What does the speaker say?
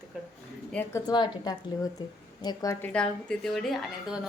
तिकडं एकच वाटी टाकली होती. एक वाटी डाळ होती तेवढी आणि दोन.